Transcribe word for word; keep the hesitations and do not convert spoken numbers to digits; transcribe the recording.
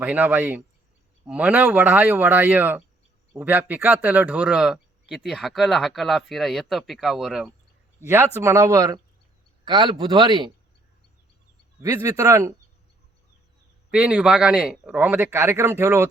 बहिणाबाई, मन वढाय वढाय उभ्या पिकातल ढोर, किती हाकला हाकला फिर येतं पिकावर. याच मनावर काल बुधवारी वीज वितरण पेन विभागाने रोहामध्ये कार्यक्रम ठेवलं होतं.